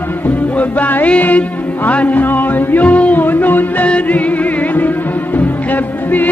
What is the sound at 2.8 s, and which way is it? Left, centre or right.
Music, left.